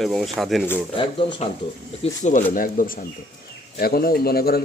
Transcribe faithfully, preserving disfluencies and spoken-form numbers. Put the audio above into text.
এবং স্বাধীন গরুটা। একদম শান্ত, কিচ্ছু বলে না, একদম শান্ত। এখনো মনে করেন।